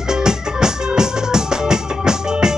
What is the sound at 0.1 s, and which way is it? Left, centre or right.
Music, right.